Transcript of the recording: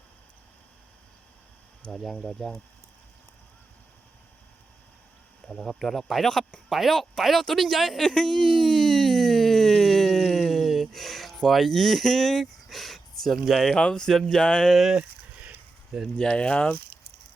ดอดยางดอดยาง ดอดแล้วครับดอดแล้วไปแล้วครับไปแล้วไปแล้วตัวนี้ใหญ่เอ้ยปล่อยอีก เสียนใหญ่ครับเสียนใหญ่ เสียนใหญ่ครับ